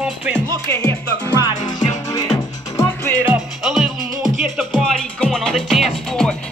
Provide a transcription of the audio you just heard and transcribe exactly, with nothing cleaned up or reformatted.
Pumping, look ahead, the crowd is jumping. Pump it up a little more, get the party going on the dance floor.